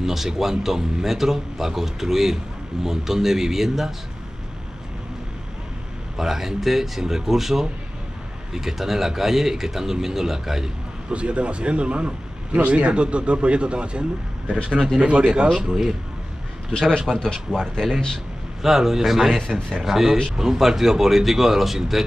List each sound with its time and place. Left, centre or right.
0.0 s speech: centre
6.1 s speech: centre
11.1 s speech: right
15.4 s speech: centre
16.7 s speech: centre
18.6 s speech: centre